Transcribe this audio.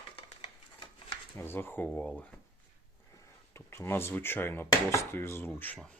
Заховали. Тобто надзвичайно просто і зручно.